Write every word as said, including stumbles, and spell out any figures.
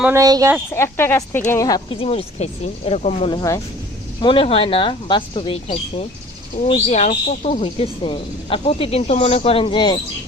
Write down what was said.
মনে হয় এই গাছ, একটা গাছ থেকে আমি হাফ কেজি মরিচ খাইছি এরকম মনে হয়, মনে হয় না, বাস্তবেই খাইছি। ওই যে আর কত হইতেছে। আর প্রতিদিন তো মনে করেন যে।